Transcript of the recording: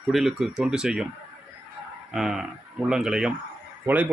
குடிலுக்கு தொண்டு செய்யும் உள்ளங்களையும் கொலை.